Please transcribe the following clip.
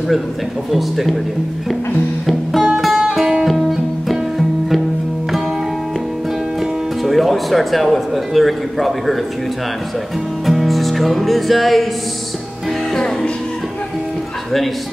Rhythm thing. Hopefully it'll stick with you. So he always starts out with a lyric you probably heard a few times, like, it's as cold as ice. So then he